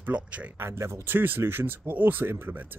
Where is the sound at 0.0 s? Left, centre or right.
Right.